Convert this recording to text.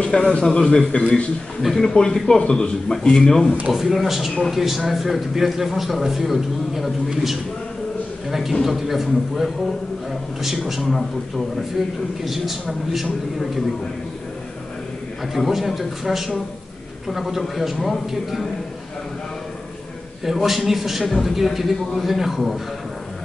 Κανένας να δώσει διευκρινήσεις ότι είναι πολιτικό αυτό το ζήτημα. Είναι όμως. Οφείλω να σας πω, κύριε συνάδελφε, ότι πήρα τηλέφωνο στο γραφείο του για να του μιλήσω. Ένα κινητό τηλέφωνο που έχω, που το σήκωσαν από το γραφείο του και ζήτησα να μιλήσω με τον κύριο Κεδίκογλου. Ακριβώς για να το εκφράσω τον αποτροπιασμό και την. Ως συνήθως, ξέρετε, με τον κύριο Κεδίκογλου δεν έχω.